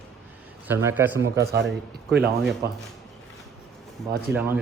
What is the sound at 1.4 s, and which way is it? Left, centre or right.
Speech, right.